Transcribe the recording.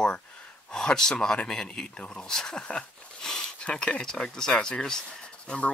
Watch some anime and eat noodles. Okay, check this out. So here's number